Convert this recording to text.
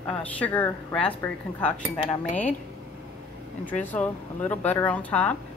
sugar raspberry concoction that I made and drizzle a little butter on top.